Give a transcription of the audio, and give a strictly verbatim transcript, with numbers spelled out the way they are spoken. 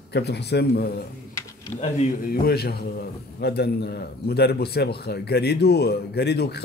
كابتن حسام، الأهلي يواجه غدا مدربه السابق جاريدو. جاريدو.